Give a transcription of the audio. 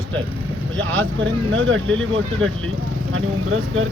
आहे. म्हणजे आजपर्यंत न घडलेली गोष्ट घडली आणि उंब्रजकर.